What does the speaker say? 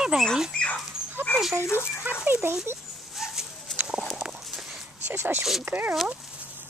Hey, baby. Hi, baby. Hi, baby. Oh, such a sweet girl.